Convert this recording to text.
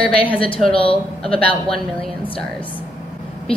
Survey has a total of about 1 million stars.